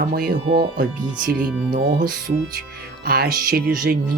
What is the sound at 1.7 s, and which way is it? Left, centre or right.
Speech, right.